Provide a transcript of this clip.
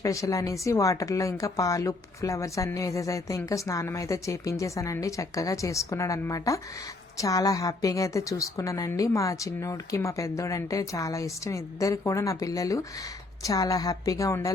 Special అనేసి వాటర్లో ఇంకా పాలు, ఫ్లవర్స్ అన్నీ వేసేసి అయితే ఇంకా స్నానం అయితే చేపించేసానండి. చక్కగా చేసుకున్నాడు అనమాట. చాలా హ్యాపీగా అయితే చూసుకున్నానండి. మా చిన్నోడికి మా పెద్దోడు అంటే చాలా ఇష్టం. ఇద్దరు కూడా నా పిల్లలు చాలా హ్యాపీగా ఉండాలి.